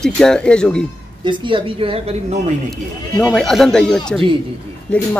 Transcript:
इसकी क्या एज होगी? इसकी अभी जो है करीब 9 महीने की है। 9 महीने अदंत है ये बच्चा। जी जी जी। लेकिन।